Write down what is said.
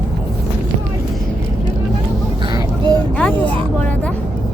Ne yapıyorsunuz bu arada?